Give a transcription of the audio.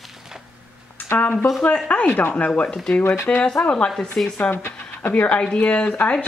Booklet, I don't know what to do with this. I would like to see some of your ideas.